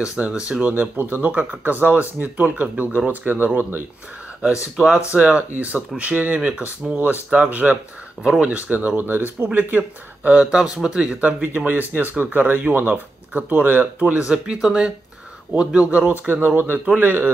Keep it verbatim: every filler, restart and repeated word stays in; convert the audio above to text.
Местные населенные пункты, но, как оказалось, не только в Белгородской Народной. Ситуация и с отключениями коснулась также Воронежской Народной Республики. Там, смотрите, там, видимо, есть несколько районов, которые то ли запитаны от Белгородской Народной, то ли